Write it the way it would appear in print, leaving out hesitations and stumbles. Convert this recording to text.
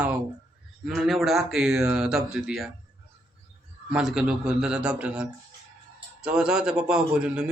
म्हणून एवढं हक्क दाबते ती या मालक लोक दाबतात हक्क. जवळ जवळ त्या बाबा बोलून.